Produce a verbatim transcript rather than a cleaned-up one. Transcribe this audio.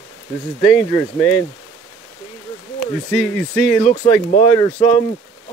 This is dangerous, man. Dangerous water. You see, you see, it looks like mud or something.